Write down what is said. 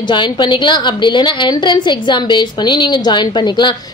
Join பண்ணிக்கலாம். அப்படி இல்லைன்னா entrance exam base பண்ணி நீங்கள் ஜாயின் பண்ணிக்கலாம்.